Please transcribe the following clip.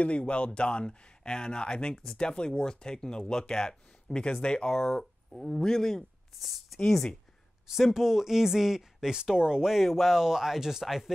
Well done, and I think it's definitely worth taking a look at because they are really easy. Simple, easy, they store away well. I think